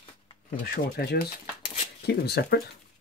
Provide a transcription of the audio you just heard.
for the short edges. Keep them separate.